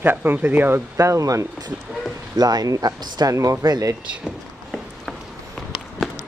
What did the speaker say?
Platform for the old Belmont line up to Stanmore Village.